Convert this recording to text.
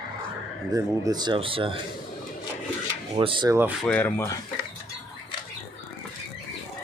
Де буде ця вся весела ферма.